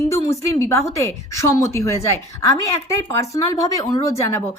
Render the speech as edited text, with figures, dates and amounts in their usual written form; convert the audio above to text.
হিন্দু মুসলিম বিবাহতে সম্মতি হয়ে যায়। আমি একটাই পার্সোনালভাবে অনুরোধ জানাবো।